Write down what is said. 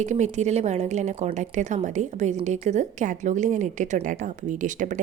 Material വേണമെങ്കിൽ എന്നെ contact ചെയ്താൽ മതി. അപ്പോൾ ഇതിന്റേക്ക് ഇത് കാറ്റലോഗിൽ ഞാൻ ഇട്ടിട്ടുണ്ട് കേട്ടോ. അപ്പോൾ വീഡിയോ ഇഷ്ടപ്പെട്ട.